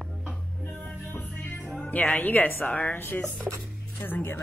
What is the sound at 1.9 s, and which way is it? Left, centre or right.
A woman's voice, left.